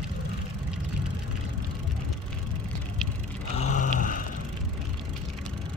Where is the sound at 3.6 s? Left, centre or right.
Left.